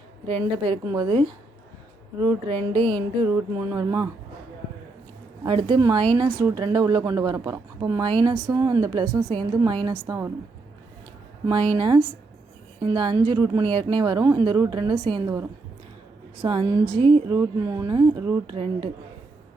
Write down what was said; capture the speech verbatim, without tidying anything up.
ரெண்டை பெருக்கும்போது ரூட் ரெண்டு இன்ட்டு ரூட் மூணு வருமா? அடுத்து மைனஸ் ரூட் ரெண்டை உள்ளே கொண்டு வர போகிறோம். அப்போ மைனஸும் இந்த ப்ளஸும் சேர்ந்து மைனஸ் தான் வரும். மைனஸ் இந்த அஞ்சு ரூட் மூணு ஏற்கனவே வரும், இந்த ரூட் ரெண்டு சேர்ந்து வரும். ஸோ அஞ்சு ரூட் மூணு ரூட் ரெண்டு.